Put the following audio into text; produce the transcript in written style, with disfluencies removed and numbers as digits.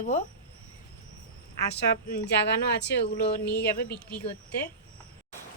আর সব জাগানো আছে, ওগুলো নিয়ে যাবে বিক্রি করতে।